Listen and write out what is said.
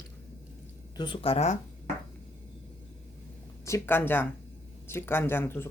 2숟가락, 집간장 2숟가락.